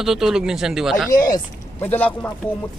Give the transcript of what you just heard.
Natutulog minsan, Diwata? Ay, yes! May dala akong mga kumot.